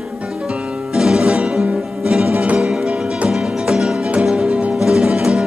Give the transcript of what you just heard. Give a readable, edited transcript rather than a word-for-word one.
(no speech)